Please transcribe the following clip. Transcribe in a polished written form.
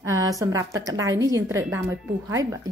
សម្រាប់ទឹកក្តៅនេះយើងត្រូវដាំឲ្យពុះហើយ។